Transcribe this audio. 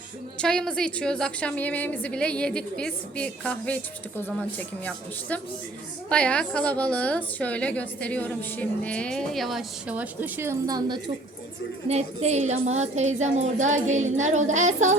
Çayımızı içiyoruz. Akşam yemeğimizi bile yedik biz. Bir kahve içmiştik, o zaman çekim yapmıştım. Bayağı kalabalığız. Şöyle gösteriyorum şimdi. Yavaş yavaş, ışığımdan da çok net değil ama teyzem orada, gelinler orada. El.